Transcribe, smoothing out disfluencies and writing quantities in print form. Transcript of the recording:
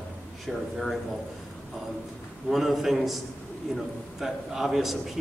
share a variable. One of the things, you know, that obvious appeal.